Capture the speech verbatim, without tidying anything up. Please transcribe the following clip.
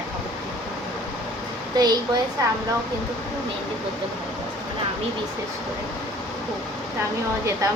দেখাবো। তো এই বয়সে আমরাও কিন্তু খুব মেহেন্দি পরতে ভালোবাসি, মানে আমি বিশেষ করে খুব। তো আমিও যেতাম।